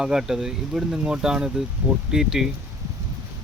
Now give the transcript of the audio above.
ഭാഗമാട്ടത്. ഇവിടുന്ന് ഇങ്ങോട്ടാണിത് പൊട്ടിയിട്ട്.